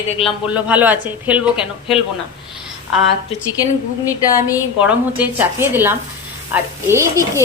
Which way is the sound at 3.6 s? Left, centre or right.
Centre.